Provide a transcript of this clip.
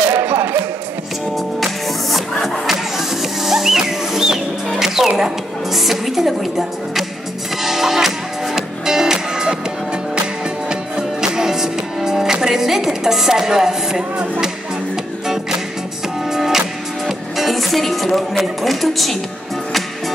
Ora seguite la guida. Prendete il tassello F. Inseritelo nel punto C.